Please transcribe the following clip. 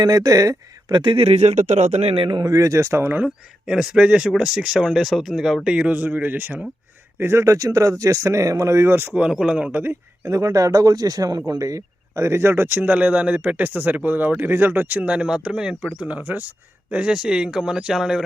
నేనైతే ప్రతిదీ రిజల్ట్ తర్వాతనే నేను వీడియో చేస్తూ ఉన్నాను. నేను స్ప్రే చేసి కూడా 6-7 డేస్ అవుతుంది కాబట్టి ఈరోజు వీడియో చేశాను. రిజల్ట్ వచ్చిన తర్వాత చేస్తేనే మన వ్యూవర్స్కు అనుకూలంగా ఉంటుంది. ఎందుకంటే అడ్డగోలు చేసామనుకోండి, అది రిజల్ట్ వచ్చిందా లేదా అనేది పెట్టేస్తే సరిపోదు. కాబట్టి రిజల్ట్ వచ్చిందని మాత్రమే నేను పెడుతున్నాను ఫ్రెండ్స్. దయచేసి ఇంకా మన ఛానల్ ఎవరైనా